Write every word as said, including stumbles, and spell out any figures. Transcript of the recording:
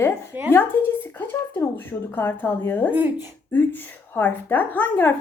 Yat hecesi kaç harften oluşuyordu Kartal Yağız? Üç. Üç harften. Hangi harf?